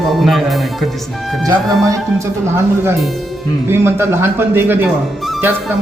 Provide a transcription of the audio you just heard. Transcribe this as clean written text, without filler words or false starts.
नाही नाही नाही, कधीच नाही, कधीच. ज्याप्रमाणे तुमचा तो लहान मुलगा आहे, तुम्ही म्हणता लहानपण दे ग देवा, त्याचप्रमाणे.